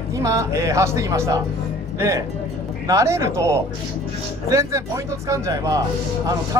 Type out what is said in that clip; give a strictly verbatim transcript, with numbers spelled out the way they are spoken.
今、えー、走ってきました。で、慣れると全然ポイント掴んじゃえばあの。